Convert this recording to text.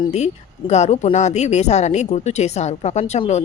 గారు పునాది వేశారని గుర్తు చేశారు. ప్రపంచంలోని.